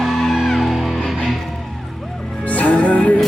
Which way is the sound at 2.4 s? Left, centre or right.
Left.